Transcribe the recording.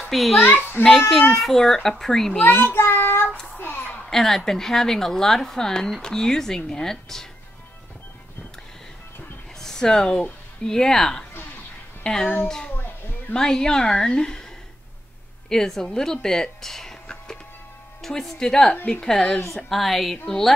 Be making for a preemie, and I've been having a lot of fun using it. So yeah, and my yarn is a little bit twisted up because I